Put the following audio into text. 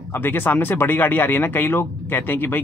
अब देखिए सामने से बड़ी गाड़ी आ रही है ना, कई लोग कहते हैं कि भाई।